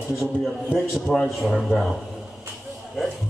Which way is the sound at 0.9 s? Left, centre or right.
Centre.